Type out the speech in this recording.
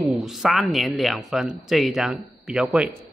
53年2分，这一张比较贵。